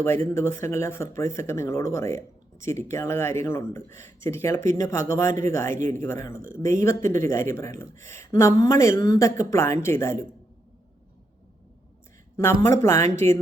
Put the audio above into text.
വരും ദിവസങ്ങളിലെ സർപ്രൈസൊക്കെ നിങ്ങളോട് പറയാം. ചിരിക്കാനുള്ള കാര്യങ്ങളുണ്ട്, ചിരിക്കാനുള്ള. പിന്നെ ഭഗവാന്റെ ഒരു കാര്യം എനിക്ക് പറയാനുള്ളത്, ദൈവത്തിന്റെ ഒരു കാര്യം പറയാനുള്ളത്, നമ്മൾ എന്തൊക്കെ പ്ലാൻ ചെയ്താലും നമ്മൾ പ്ലാൻ ചെയ്യുന്ന.